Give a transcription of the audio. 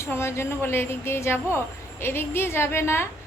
সময়ের জন্য বলে এদিক দিয়ে যাব, এদিক দিয়ে যাবে না।